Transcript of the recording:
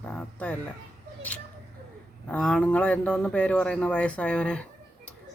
താത്തയല്ല, ആണുങ്ങളെ എന്തോന്ന് പേര് പറയുന്ന വയസ്സായവരെ.